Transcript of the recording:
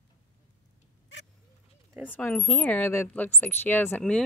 This one here that looks like she hasn't moved.